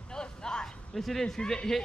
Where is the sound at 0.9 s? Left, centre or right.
Centre.